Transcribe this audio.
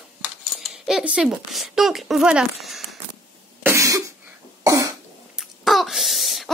Et c'est bon. Donc voilà.